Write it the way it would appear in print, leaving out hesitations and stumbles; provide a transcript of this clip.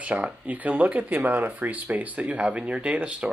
You can look at the amount of free space that you have in your data store.